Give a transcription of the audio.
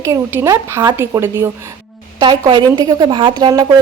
রুটি না ভাতই করে দিও। তাই কয়দিন থেকে ওকে ভাত রান্না করে।